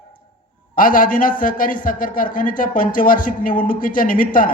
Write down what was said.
आज आदिनाथ सहकारी साखर कारखान्याच्या पंचवार्षिक निवडणुकीच्या निमित्तानं.